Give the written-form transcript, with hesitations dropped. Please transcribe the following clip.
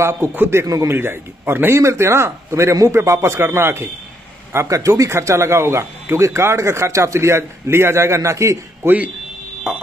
आपको खुद देखने को मिल जाएगी। और नहीं मिलते ना तो मेरे मुंह पे वापस करना आके आपका जो भी खर्चा लगा होगा, क्योंकि कार्ड का खर्चा आपसे लिया जाएगा, ना कि कोई।